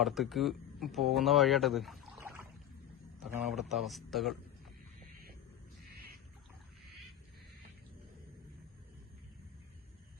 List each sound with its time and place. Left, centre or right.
0.0 s a man's voice: centre